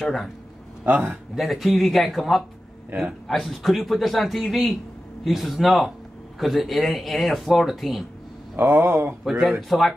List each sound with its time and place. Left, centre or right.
0.0 s speech: centre
0.8 s speech: right
1.3 s speech: centre
8.5 s speech: right
9.2 s speech: centre